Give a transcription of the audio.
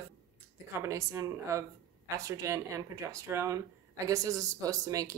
The combination of estrogen and progesterone. I guess this is supposed to make